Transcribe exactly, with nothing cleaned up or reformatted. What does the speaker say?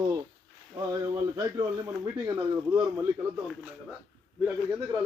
ఆ, వాళ్ళ ఫ్యాక్టరీ వాళ్ళని మనం మీటింగ్ అన్నారు కదా, బుధవారం మళ్ళీ కలుద్దాం అనుకున్నాం కదా, మీరు అక్కడికి ఎందుకు రాలేదు?